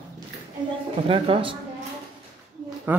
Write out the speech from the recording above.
Makra kaas.